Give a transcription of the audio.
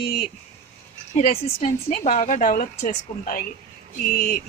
ఈ రెసిస్టెన్స్ని బాగా డెవలప్ చేసుకుంటాయి. ఈ.